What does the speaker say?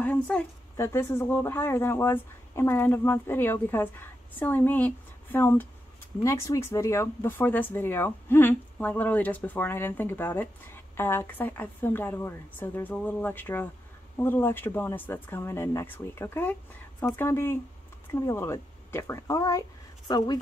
Ahead and say that this is a little bit higher than it was in my end of month video because silly me filmed next week's video before this video, like literally just before, and I didn't think about it because I filmed out of order. So there's a little extra bonus that's coming in next week, okay? So it's gonna be a little bit different. All right. So we